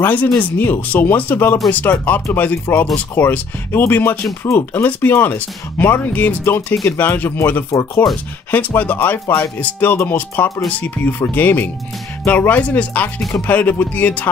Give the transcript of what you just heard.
Ryzen is new, so once developers start optimizing for all those cores, it will be much improved. And let's be honest, modern games don't take advantage of more than 4 cores, hence why the i5 is still the most popular CPU for gaming. Now, Ryzen is actually competitive with the entire